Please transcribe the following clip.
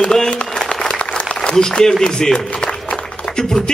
Também vos quero dizer que por